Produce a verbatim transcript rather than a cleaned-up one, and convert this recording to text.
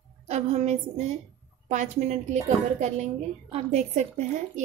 अब हम इसमें पाँच मिनट के लिए कवर कर लेंगे। आप देख सकते हैं।